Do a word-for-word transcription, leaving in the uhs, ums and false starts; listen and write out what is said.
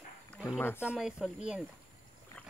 Aquí lo estamos disolviendo.